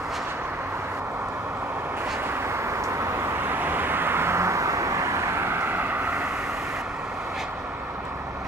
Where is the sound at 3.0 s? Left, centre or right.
Right.